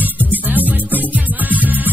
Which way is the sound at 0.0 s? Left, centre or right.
Right.